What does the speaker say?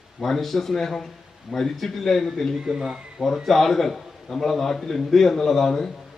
മനുഷ്യ സ്നേഹം മരിച്ചിട്ടില്ല എന്ന് തെളിയിക്കുന്ന കുറച്ചാളുകൾ നമ്മളെ നാട്ടിലുണ്ട് എന്നുള്ളതാണ്.